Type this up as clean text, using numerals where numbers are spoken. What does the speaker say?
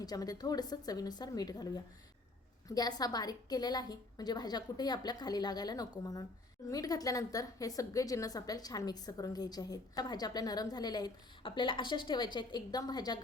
ह्याच्यामध्ये थोडंसं चवीनुसार मीठ घालूया. गॅस हा बारीक केलेला आहे, म्हणजे भाज्या कुठेही आपल्या खाली लागायला नको म्हणून. मीठ घातल्यानंतर हे सगळे जिन्नस आपल्याला छान मिक्स करून घ्यायचे आहेत. त्या भाज्या आपल्या नरम झालेल्या आहेत, आपल्याला अशाच ठेवायच्या आहेत. एकदम भाज्या.